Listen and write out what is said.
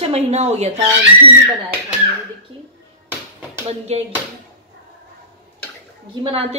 महीना हो गया था घी नहीं बनाया था हमने। देखिए बन गया घी। घी बनाते।